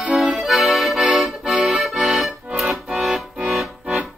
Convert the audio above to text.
(no speech)